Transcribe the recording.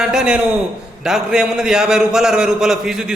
అంటే నేను డాక్టర్ ఏమున్నది 50 రూపాయలు 60 రూపాయల ఫీజు.